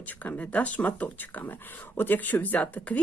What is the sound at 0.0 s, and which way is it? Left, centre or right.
Speech, centre.